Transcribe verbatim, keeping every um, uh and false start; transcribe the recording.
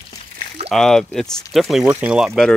Uh, it's definitely working a lot better.